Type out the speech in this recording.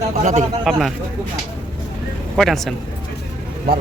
পাবনা। কয়টা আনছেন?